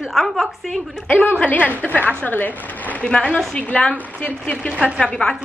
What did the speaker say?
ال unboxing. المهم خلينا نتفق على شغله، بما انه SHEGLAM كثير كثير كل فترة بيبعتوا.